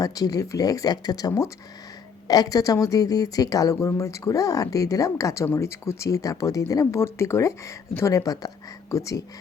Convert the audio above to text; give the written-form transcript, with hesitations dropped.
Chilli flakes 1 চা চামচ, 1 চা চামচ দিয়ে দিয়েছি কালো গোলমরিচ গুঁড়া, আর দিয়ে দিলাম কাঁচামরিচ কুচি। তারপর দিয়ে দিলাম ভর্তি করে ধনে পাতা কুচি।